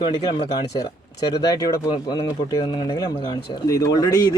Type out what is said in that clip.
വേണ്ടിയിട്ട് നമ്മൾ കാണിച്ചു തരാം. ചെറുതായിട്ട് ഇവിടെ നിങ്ങൾ പൊട്ടിയതെന്നുണ്ടെങ്കിൽ നമ്മൾ കാണിച്ചു തരാം. ഇത് ഓൾറെഡി. ഇത്.